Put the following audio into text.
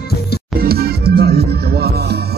ใครจะว่า